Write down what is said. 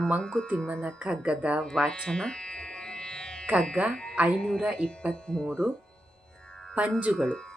ಮಂಕುತಿಮ್ಮನ ಕಗ್ಗದ ವಾಚನ. ಕಗ್ಗ 523, ಪಂಜುಗಳು.